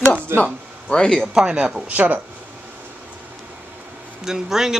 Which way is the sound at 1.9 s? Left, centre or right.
Right.